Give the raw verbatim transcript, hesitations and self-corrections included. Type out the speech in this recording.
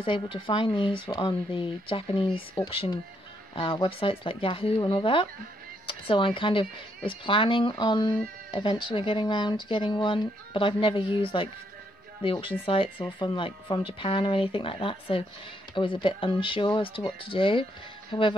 Was able to find these were on the Japanese auction uh, websites like Yahoo and all that. So I kind of was planning on eventually getting round to getting one, but I've never used like the auction sites or from like from Japan or anything like that, so I was a bit unsure as to what to do. However,